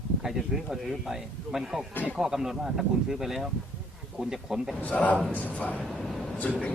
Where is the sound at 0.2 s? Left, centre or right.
Centre.